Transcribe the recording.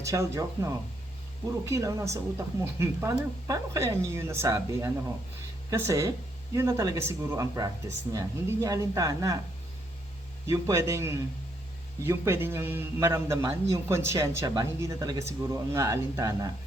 Chel Diokno, puro kill ang nasa utak mo. Paano kaya niyo yun nasabi? Ano ho? Kasi, yun na talaga siguro ang practice niya. Hindi niya alintana. Yung pwedeng niyang maramdaman, yung konsyensya ba, hindi na talaga siguro ang alintana.